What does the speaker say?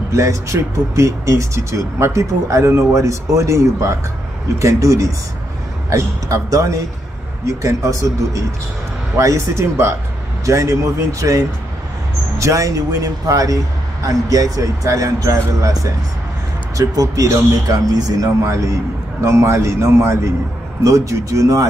Bless Triple P Institute. My people, I don't know what is holding you back. You can do this. I've done it. You can also do it. While you're sitting back, join the moving train, join the winning party, and get your Italian driving license. Triple P don't make am easy normally, normally, normally. No juju, no.